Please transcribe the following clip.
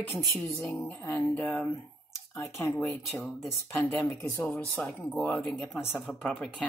Confusing, and I can't wait till this pandemic is over so I can go out and get myself a proper